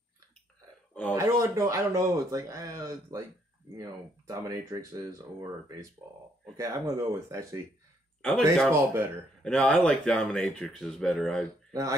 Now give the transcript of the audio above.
I don't know. It's like, you know, dominatrixes or baseball. Okay, I'm gonna go with actually I like baseball better. No, I like dominatrixes better.